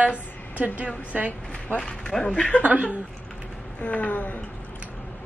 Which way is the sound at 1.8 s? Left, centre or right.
Centre.